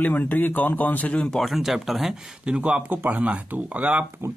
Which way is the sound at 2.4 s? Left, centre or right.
Centre.